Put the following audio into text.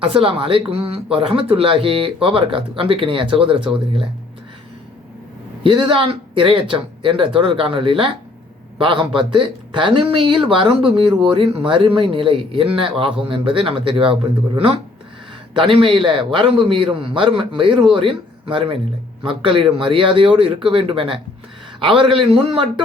அஸ்ஸலாமு அலைக்கும் வரஹ்மத்துல்லாஹி வபரகாத்து. அன்பிக்கினிய சகோதர சகோதரிகளே, இதுதான் இரையச்சம் என்ற தொடர் காணொலியில் பாகம் 10, தனிமையில் வரம்பு மீறுவோரின் மறுமை நிலை என்ன ஆகும் என்பதை நம்ம தெளிவாக புரிந்து கொள்ளணும். தனிமையில் வரம்பு மீறுவோரின் மறுமை நிலை, மக்களிடம் மரியாதையோடு இருக்க வேண்டும் என அவர்களின் முன் மட்டும்.